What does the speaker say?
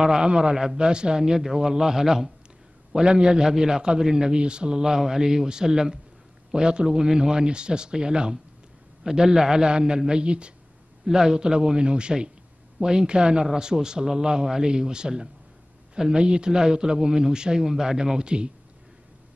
أمر العباس أن يدعو الله لهم، ولم يذهب إلى قبر النبي صلى الله عليه وسلم ويطلب منه أن يستسقي لهم، فدل على أن الميت لا يطلب منه شيء، وإن كان الرسول صلى الله عليه وسلم، فالميت لا يطلب منه شيء بعد موته.